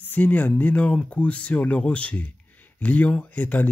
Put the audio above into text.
Signe un énorme coup sur le rocher. Lion est allé.